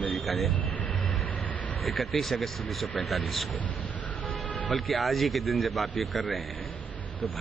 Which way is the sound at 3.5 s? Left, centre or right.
Left.